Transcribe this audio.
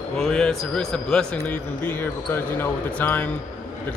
Well, yeah, it's a blessing to even be here because, you know, with the time the